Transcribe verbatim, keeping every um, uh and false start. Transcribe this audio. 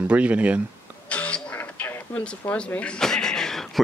Breathing again. Wouldn't surprise me.